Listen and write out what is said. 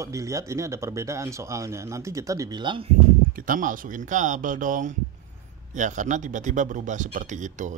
Dilihat ini ada perbedaan soalnya. Nanti kita dibilang kita malsuin kabel dong. Ya, karena tiba-tiba berubah seperti itu.